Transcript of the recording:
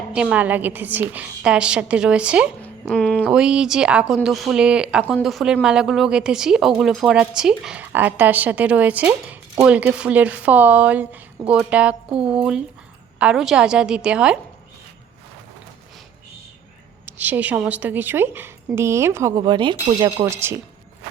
চারটে মালা গেঁথেছি। তার সাথে রয়েছে ওই যে আকন্দ ফুলের মালাগুলো গেঁথেছি, ওগুলো পরাচ্ছি। আর তার সাথে রয়েছে কলকে ফুলের ফল, গোটা কুল, আরও যা যা দিতে হয় সেই সমস্ত কিছুই দিয়ে ভগবানের পূজা করছি।